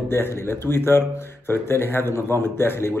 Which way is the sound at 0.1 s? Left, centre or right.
Left.